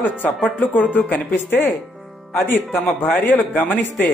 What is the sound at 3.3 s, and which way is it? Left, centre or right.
Speech, left.